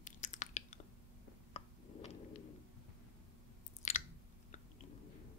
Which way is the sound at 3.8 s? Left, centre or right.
Centre.